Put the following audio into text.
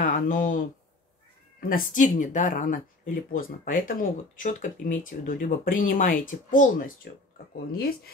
Оно настигнет, да, рано или поздно. Поэтому вот четко имейте в виду, либо принимаете полностью, какой он есть,